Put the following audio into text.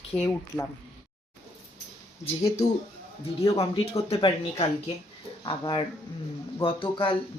খেয়ে উঠলাম। যেহেতু ভিডিও কমপ্লিট করতে পারিনি কালকে, আবার গতকাল।